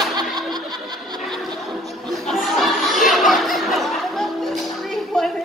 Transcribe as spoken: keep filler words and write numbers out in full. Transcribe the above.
What about this green one?